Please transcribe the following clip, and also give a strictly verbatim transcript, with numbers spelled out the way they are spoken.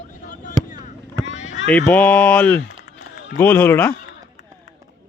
এই বল গোল হলো না।